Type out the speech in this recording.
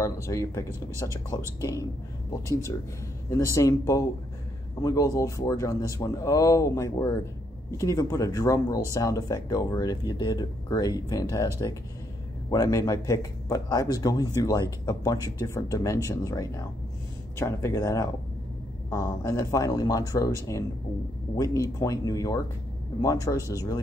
Regardless of who you pick, it's going to be such a close game. Both teams are in the same boat. I'm going to go with Old Forge on this one. Oh, my word. You can even put a drum roll sound effect over it if you did. Great, fantastic. When I made my pick, but I was going through like a bunch of different dimensions right now, trying to figure that out. And then finally, Montrose and Whitney Point, New York. Montrose is really